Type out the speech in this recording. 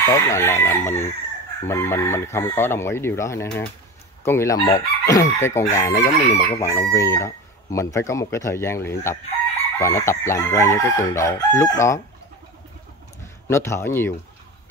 Tốt là mình không có đồng ý điều đó anh em ha. Có nghĩa là một cái con gà nó giống như một cái vận động viên gì đó, mình phải có một cái thời gian luyện tập và nó tập làm quen với cái cường độ, lúc đó nó thở nhiều.